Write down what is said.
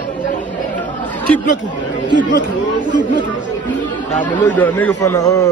Keep looking, keep looking, keep looking. Nah, but look though, nigga from the